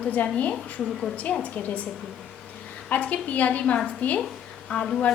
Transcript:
জানিয়ে শুরু করছি আজকের রেসিপি। আজকে পিয়ালি মাছ দিয়ে আলু আর